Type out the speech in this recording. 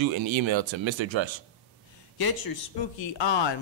Shoot an email to Mr. Dresch. Get your spooky on.